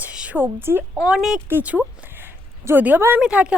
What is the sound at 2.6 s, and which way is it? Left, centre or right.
Speech, right.